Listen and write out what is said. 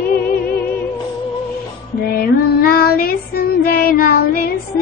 They will not listen, they not listen.